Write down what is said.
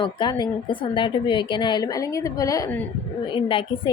നോക്കുക. നിങ്ങൾക്ക് സ്വന്തമായിട്ട് ഉപയോഗിക്കാനായാലും അല്ലെങ്കിൽ ഇതുപോലെ ഉണ്ടാക്കി.